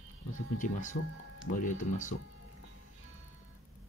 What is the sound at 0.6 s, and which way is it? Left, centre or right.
Speech, left.